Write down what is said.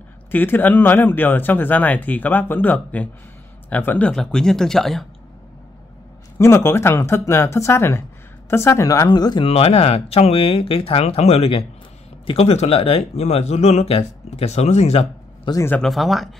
Thì cái thiên ấn nói là một điều là trong thời gian này thì các bác vẫn được là quý nhân tương trợ nhá. Nhưng mà có cái thằng thất sát này này, thất sát này nó án ngữ thì nó nói là trong cái tháng 10 âm lịch này thì công việc thuận lợi đấy, nhưng mà luôn luôn nó kẻ xấu nó rình rập, nó phá hoại.